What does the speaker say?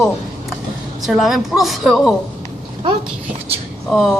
제 라면 불었어요. 아, TV.